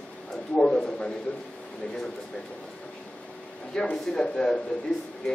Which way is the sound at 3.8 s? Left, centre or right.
Centre.